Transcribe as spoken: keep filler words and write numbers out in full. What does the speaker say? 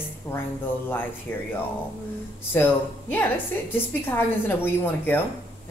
Rainbow life here, y'all. Mm-hmm. So yeah, that's it. Just be cognizant of where you want to go.